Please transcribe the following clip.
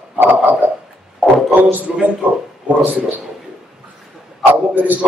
Mala pata. Por todo instrumento, un osciloscopio. Algún periscopio.